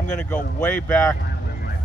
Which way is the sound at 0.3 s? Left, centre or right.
Centre.